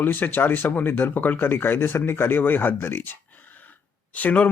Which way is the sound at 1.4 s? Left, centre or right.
Left.